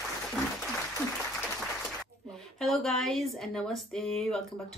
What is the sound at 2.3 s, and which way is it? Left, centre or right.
Speech, centre.